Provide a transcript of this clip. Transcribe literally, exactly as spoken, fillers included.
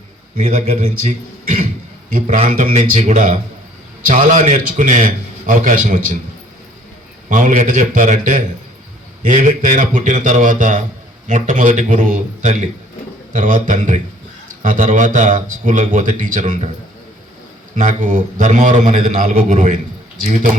మీ దగ్గర నుంచి, ఈ ప్రాంతం నుంచి కూడా చాలా నేర్చుకునే అవకాశం వచ్చింది. మామూలుగా ఎట్లా చెప్తారంటే, ఏ వ్యక్తి అయినా పుట్టిన తర్వాత మొట్టమొదటి గురువు తల్లి, తర్వాత తండ్రి, ఆ తర్వాత స్కూల్లోకి పోతే టీచర్ ఉంటాడు. నాకు ధర్మవరం అనేది నాలుగో గురువు అయింది జీవితంలో.